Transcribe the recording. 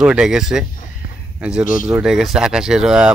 উঠে গেছে, এই যে রোদ্র উঠে গেছে, আকাশের।